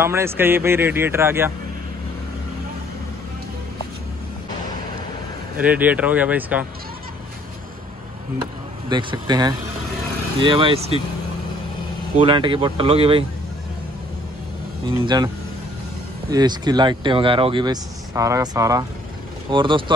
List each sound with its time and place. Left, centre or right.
0.0 s speech: centre
5.6 s speech: centre
8.8 s speech: centre
12.2 s speech: centre
14.9 s speech: centre